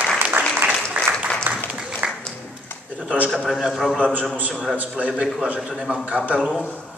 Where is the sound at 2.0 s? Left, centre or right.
Right.